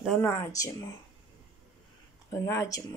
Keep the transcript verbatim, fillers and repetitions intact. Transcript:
Da nađemo. Da nađemo.